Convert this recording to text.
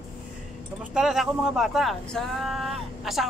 Kamusta na sa ako mga bata, sa asawa.